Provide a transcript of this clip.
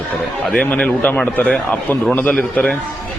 ಅದೇ ಮನೇಲಿ ಊಟ ಮಾಡ್ತಾರೆ, ಅಪ್ಪನ ಋಣದಲ್ಲಿರ್ತಾರೆ.